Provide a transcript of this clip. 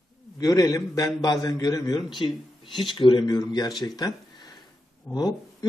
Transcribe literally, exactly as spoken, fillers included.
Görelim. Ben bazen göremiyorum ki hiç göremiyorum gerçekten. Hop.